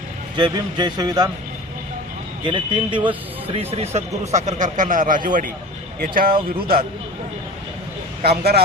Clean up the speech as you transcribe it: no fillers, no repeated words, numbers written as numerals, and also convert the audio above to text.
जय भीम, जय संविधान. गेले 3 दिवस श्री श्री सद्गुरू साखर कारखाना राजेवाडी याच्या विरोधात कामगार.